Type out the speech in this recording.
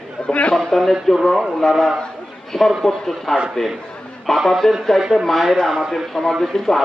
এবং সন্তানের জন্য ওনারা সর্বোচ্চ ছাড় দেন। বাবাদের চাইতে মায়েরা আমাদের সমাজে কিন্তু।